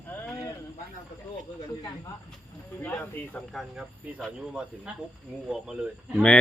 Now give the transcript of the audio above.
บ้านเรากระโตกคือกัน วินาทีสำคัญครับ พี่สาวยุมาถึงปุ๊บงูออกมาเลย แม่